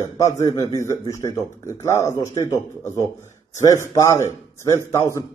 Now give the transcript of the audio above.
Bald sehen wir, wie steht dort. Klar, also steht dort, also 12 Paare, 12.000.